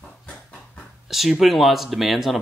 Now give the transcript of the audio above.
So you're putting lots of demands on a